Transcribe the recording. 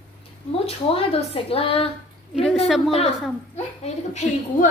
唔好坐喺度食啦。 Ilesam mo, lesam. 哎，你個屁股啊！